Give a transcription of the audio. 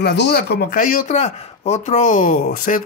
La duda, como acá hay otro set.